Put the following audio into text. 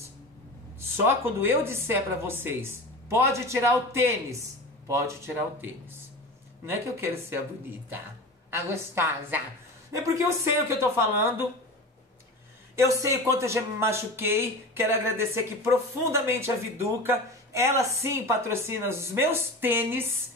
Só quando eu disser pra vocês, pode tirar o tênis, pode tirar o tênis. Não é que eu quero ser a bonita, a gostosa. É porque eu sei o que eu tô falando. Eu sei o quanto eu já me machuquei. Quero agradecer aqui profundamente a Viduka. Ela sim patrocina os meus tênis.